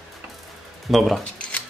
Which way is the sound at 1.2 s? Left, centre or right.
Centre.